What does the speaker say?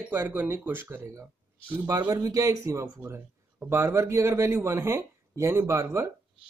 Acquire करने की कोशिश करेगा, क्योंकि बार बार भी क्या एक सीमाफोर है और बार बार की अगर वैल्यू 1 है यानी बार बार।